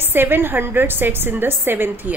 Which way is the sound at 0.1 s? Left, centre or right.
Right.